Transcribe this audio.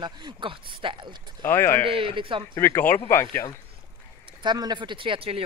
Gott ställt. Ja. Men det är ju liksom Hur mycket har du på banken? 543 triljoner.